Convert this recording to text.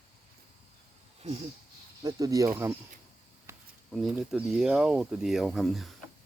ได้ตัวเดียวครับ วันนี้ได้ตัวเดียวตัวเดียวครับ